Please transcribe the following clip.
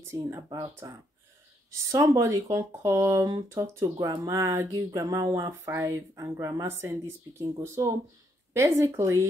Thing about am. Somebody can come talk to grandma, give grandma 1,500, and grandma send this pikin go. So basically,